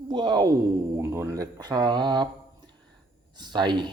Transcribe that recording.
ว้าวนนเลยครับ ใส่